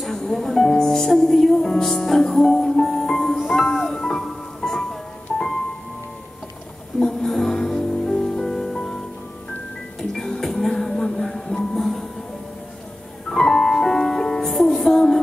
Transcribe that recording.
Σταγόνες, σαν δυο σταγόνες. Μαμά, πεινάω, πεινάω, μαμά, μαμά. Φοβάμαι.